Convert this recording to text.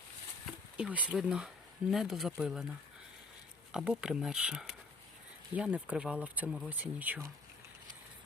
І ось видно, недозапилена або примерша. Я не вкривала в цьому році нічого.